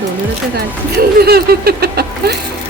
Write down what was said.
ഇതൊക്കെ കാണിച്ചു.